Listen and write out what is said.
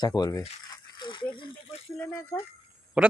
করবে। বেগুন দিয়ে করছিলে না একবার? ওটা।